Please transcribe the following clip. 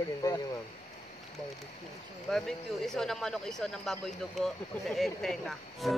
Tinda niyo, ma'am. Barbecue, isaw ng manok, isaw ng baboy dugo, leeg, tenga.